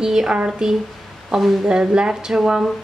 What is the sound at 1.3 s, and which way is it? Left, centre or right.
Speech, centre.